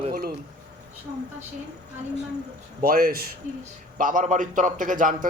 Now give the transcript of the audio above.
বলুন। শম্পা সেন, আলিমান গোত্র। বয়স? 30। বাবার বাড়ির তরফ থেকে জানতে।